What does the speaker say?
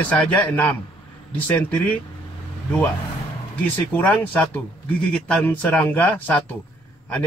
Saja 6, disentri 2, gizi kurang 1, gigitan serangga 1.